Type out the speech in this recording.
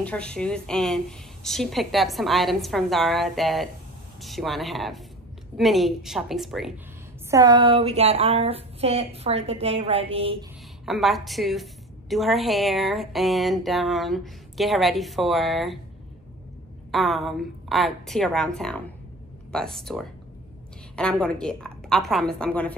Her shoes, and she picked up some items from Zara that she want to have. Mini shopping spree. So we got our fit for the day ready. I'm about to do her hair and get her ready for our Tea Around Town bus tour. And I'm gonna get, I promise I'm gonna